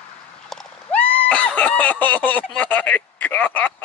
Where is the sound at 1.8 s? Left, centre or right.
Left.